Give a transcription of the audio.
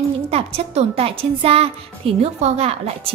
Những tạp chất tồn tại trên da thì nước vo gạo lại chính.